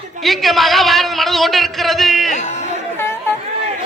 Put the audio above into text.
இங்கு மகாபாரதம் நடந்து கொண்டிருக்கிறது.